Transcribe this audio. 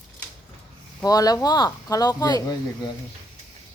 พอแล้วพ่อเขาเราค่อย เหยียบไว้เหยียบเลย